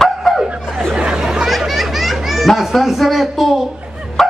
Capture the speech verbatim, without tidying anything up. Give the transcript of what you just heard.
Ma stanzeretto?